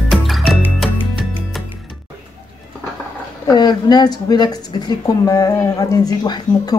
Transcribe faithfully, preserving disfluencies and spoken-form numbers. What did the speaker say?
البنات قبيلة كنت قلت لكم غادي نزيد واحد المكون.